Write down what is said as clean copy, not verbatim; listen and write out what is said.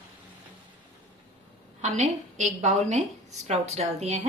हमने एक बाउल में स्प्राउट्स डाल दिए हैं।